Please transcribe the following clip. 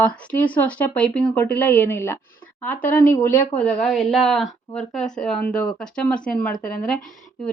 Sleeves ಅಷ್ಟೇ, piping ಕೊಟ್ಟಿಲ್ಲ, ಏನೂ ಇಲ್ಲ. ಆ ಥರ ನೀವು ಹೊಲಿಯೋಕೆ ಹೋದಾಗ ಎಲ್ಲ ವರ್ಕರ್ಸ್ ಒಂದು ಕಸ್ಟಮರ್ಸ್ ಏನು ಮಾಡ್ತಾರೆ ಅಂದರೆ, ಇವ್ರು.